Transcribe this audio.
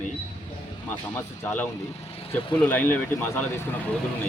మా సమస్య చాలా ఉంది. చెప్పులు లైన్లో పెట్టి మసాలా తీసుకున్న రోజులు ఉన్నాయి.